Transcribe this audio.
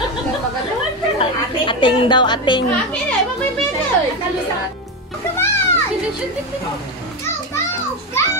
Ating daw, ating. Come on! Go, go, go!